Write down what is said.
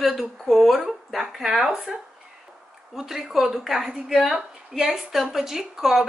Do couro da calça, o tricô do cardigan e a estampa de cobra.